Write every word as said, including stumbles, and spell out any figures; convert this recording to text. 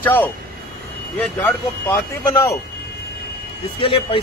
बचाओ, ये झाड़ को पाती बनाओ, इसके लिए पैसा।